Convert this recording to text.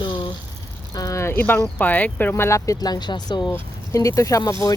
Ibang park pero malapit lang siya. So hindi to siya maboard.